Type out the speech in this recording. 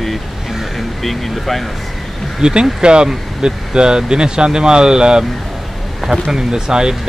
In being in the finals. You think with Dinesh Chandimal captain in the side,